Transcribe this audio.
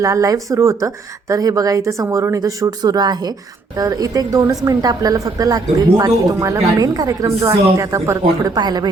Live सुरू होतं. तर हे बघा, इथं समोरून इथं शूट सुरू आहे. तर इथे एक 2च मिनिटं आपल्याला फक्त लागतील, बाकी तुम्हाला मेन कार्यक्रम जो आहे ते आता परत पुढे पाहायला भेटेल.